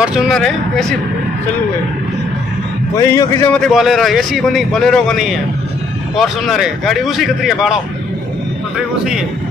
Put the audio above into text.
Fortuner है, AC चालू है। कोई यूं कीजे मत बोलेरो, एसी कोनी, बोलेरो कोनी है। फॉर्च्यूनर है, गाड़ी ऊंची कतरी है बाड़ो, कतरी ऊंची है।